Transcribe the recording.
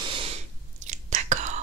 D'accord.